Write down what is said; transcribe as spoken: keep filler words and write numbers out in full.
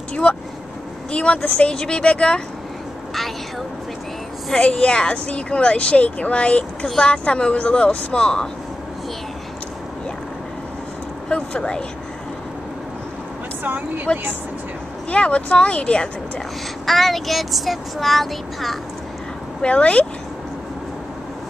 Do you want? Do you want the stage to be bigger? I hope it is. Yeah, so you can really shake it, right? Because Yeah. last time it was a little small. Yeah. Yeah. Hopefully. What song are you What's- dancing to? Yeah, what song are you dancing to? On a good step lollipop. Really?